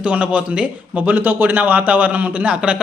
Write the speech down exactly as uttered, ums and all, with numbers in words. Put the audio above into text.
ఉండబోతుంది. మబ్బులతో కూడిన వాతావరణం ఉంటుంది. అక్కడక్కడ.